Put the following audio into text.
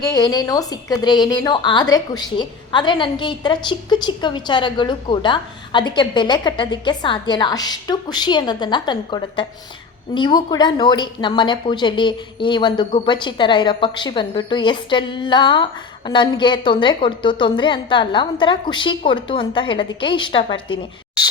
ಏನೇನೋ ಸಿಕ್ಕಿದ್ರೆ, ಏನೇನೋ ಆದರೆ ಖುಷಿ. ಆದರೆ ನನಗೆ ಈ ಥರ ಚಿಕ್ಕ ಚಿಕ್ಕ ವಿಚಾರಗಳು ಕೂಡ ಅದಕ್ಕೆ ಬೆಲೆ ಕಟ್ಟೋದಕ್ಕೆ ಸಾಧ್ಯ ಇಲ್ಲ, ಅಷ್ಟು ಖುಷಿ ಅನ್ನೋದನ್ನು ತಂದುಕೊಡುತ್ತೆ. ನೀವು ಕೂಡ ನೋಡಿ, ನಮ್ಮನೆ ಪೂಜೆಯಲ್ಲಿ ಈ ಒಂದು ಗುಬ್ಬಚ್ಚಿ ಥರ ಇರೋ ಪಕ್ಷಿ ಬಂದ್ಬಿಟ್ಟು ಎಷ್ಟೆಲ್ಲ ನನಗೆ ತೊಂದರೆ ಕೊಡ್ತು, ತೊಂದರೆ ಅಂತ ಅಲ್ಲ, ಒಂಥರ ಖುಷಿ ಕೊಡ್ತು ಅಂತ ಹೇಳೋದಕ್ಕೆ ಇಷ್ಟಪಡ್ತೀನಿ.